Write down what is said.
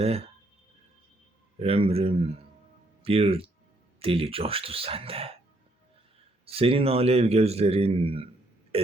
Ömrüm bir deli coştu sende. Senin alev gözlerin.